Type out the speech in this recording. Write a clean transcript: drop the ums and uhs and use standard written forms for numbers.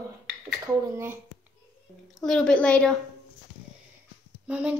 It's cold in there. A little bit later. Moment.